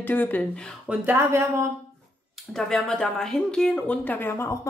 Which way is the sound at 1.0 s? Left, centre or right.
Right.